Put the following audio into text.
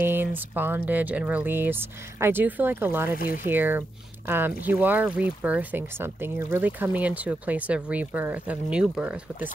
Chains, bondage, and release. I do feel like a lot of you here, you are rebirthing something. You're really coming into a place of rebirth, of new birth with this.